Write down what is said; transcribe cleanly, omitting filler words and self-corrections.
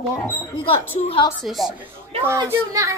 We got two houses. No, I do not.